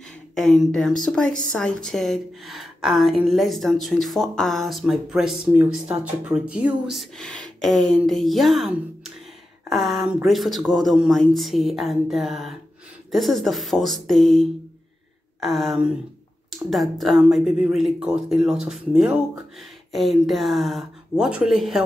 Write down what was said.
And I'm super excited. In less than 24 hours, my breast milk start to produce. And yeah, I'm grateful to God Almighty. And this is the first day that my baby really got a lot of milk. And what really helped